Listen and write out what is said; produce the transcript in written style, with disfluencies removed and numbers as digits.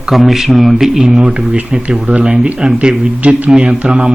Commission నుండి ఈ notification అయితే విడుదలైంది. అంటే విద్యుత్ నియంత్రణ